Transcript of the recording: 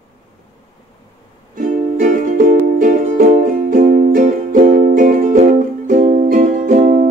(no speech)